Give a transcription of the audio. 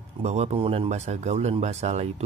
Bahwa penggunaan bahasa gaul dan bahasa alay itu.